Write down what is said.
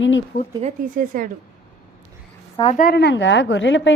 ఉన్నిని పూర్తిగా తీసేశాడు. సాధారణంగా గొర్రెలపై.